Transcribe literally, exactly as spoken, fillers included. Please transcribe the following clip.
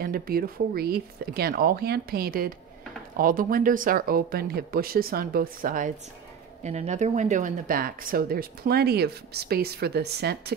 And a beautiful wreath. Again, all hand painted. All the windows are open, have bushes on both sides, and another window in the back. So there's plenty of space for the scent to